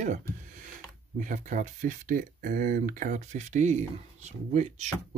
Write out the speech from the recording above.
We have card 50 and card 15. So which